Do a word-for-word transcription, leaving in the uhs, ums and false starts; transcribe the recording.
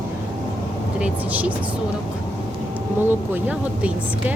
тридцять шість сорок. Молоко яготинське.